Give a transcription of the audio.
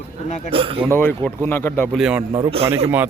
కొండపోయి కొట్టుకున్నాక డబ్బులు ఏమంటున్నారు. పనికి మాత్రం.